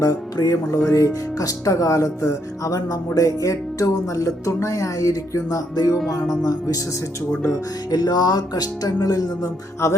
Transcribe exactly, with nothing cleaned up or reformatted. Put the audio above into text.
പ്രിയമുള്ളവരെ, കഷ്ടകാലത്ത് അവൻ നമ്മുടെ ഏറ്റവും നല്ല തുണയായിരിക്കുന്ന ദൈവമാണെന്ന് വിശ്വസിച്ചുകൊണ്ട് എല്ലാ കഷ്ടങ്ങളിൽ നിന്നും അവൻ.